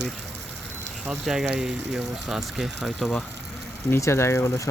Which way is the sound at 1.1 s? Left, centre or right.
Centre.